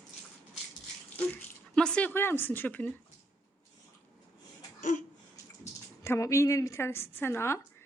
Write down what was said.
Masaya koyar mısın çöpünü? Tamam, iğnenin bir tanesini sen al.